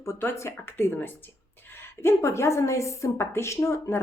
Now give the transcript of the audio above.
Потоці активності. Він пов'язаний з симпатичною.